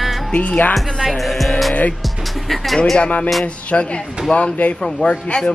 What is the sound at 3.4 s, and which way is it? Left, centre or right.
Speech, left.